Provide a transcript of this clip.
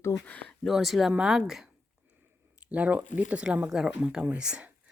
Doon sila mag laro. Dito sila maglaro, mga kamoys.